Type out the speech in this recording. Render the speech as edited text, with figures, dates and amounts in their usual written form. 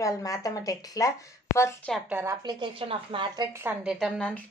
12 மேத்தமெட்டிக்ஸில் first chapter application of matrix and determinants.